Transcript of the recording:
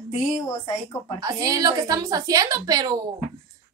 Activos ahí compartiendo. Así lo que estamos haciendo, pero.